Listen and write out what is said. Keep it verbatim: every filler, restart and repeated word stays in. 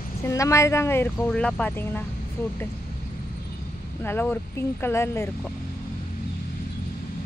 இந்த மாதிரி தாங்க இருக்கும் உள்ளே பார்த்தீங்கன்னா ஃப்ரூட்டு நல்லா ஒரு பிங்க் கலரில் இருக்கும்.